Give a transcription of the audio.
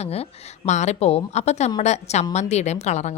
അങ്ങ് മാറിപ്പോവും. അപ്പോൾ നമ്മുടെ ചമ്മന്തിയുടെയും കളറങ്ങ്.